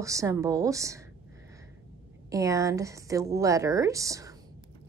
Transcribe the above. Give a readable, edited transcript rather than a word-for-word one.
Symbols and the letters.